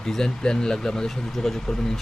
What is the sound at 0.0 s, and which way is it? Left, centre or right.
Speech, centre.